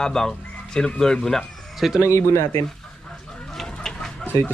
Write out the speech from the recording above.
Abang, si Loop Girl Bunak. So ito na yung ibon natin. So ito.